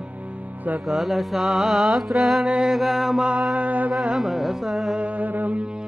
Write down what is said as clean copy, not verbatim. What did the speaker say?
सकलशास्त्रनिगमागमसारम्।